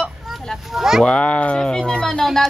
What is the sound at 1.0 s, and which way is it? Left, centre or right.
Speech, centre.